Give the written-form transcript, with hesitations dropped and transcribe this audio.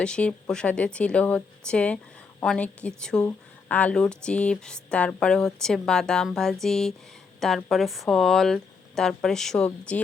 প্রসাদে ছিল হচ্ছে অনেক কিছু, আলুর চিপস, তারপরে হচ্ছে বাদাম ভাজি, তারপরে ফল, তারপরে সবজি।